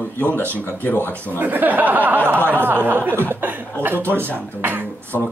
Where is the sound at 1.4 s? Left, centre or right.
Right.